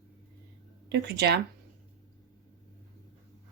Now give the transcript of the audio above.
Dökeceğim.